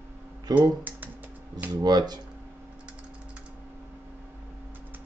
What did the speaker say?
То звать.